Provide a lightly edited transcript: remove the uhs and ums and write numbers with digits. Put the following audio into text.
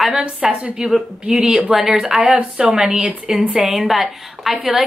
I'm obsessed with Beautyblenders. I have so many, it's insane, but I feel like